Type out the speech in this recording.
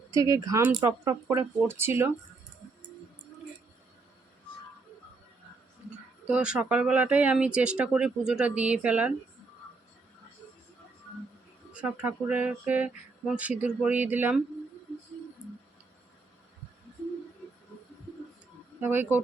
থেকে ঘাম top top করে পড়ছিল। তো সকালবেলাটাই আমি চেষ্টা করি পুজোটা দিয়ে ফেলার। সব ঠাকুরেরকে এবং সিঁদুর পরিয়ে দিলাম। দেখো এই।